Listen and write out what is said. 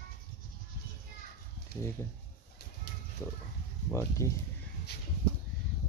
ठीक है, तो बाकी।